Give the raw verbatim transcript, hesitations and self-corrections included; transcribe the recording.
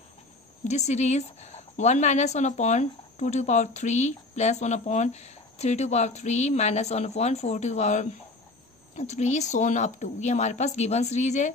This series one minus one upon two to power three plus one upon three to power three minus one upon four to power three so on up to, ये हमारे पास given series है।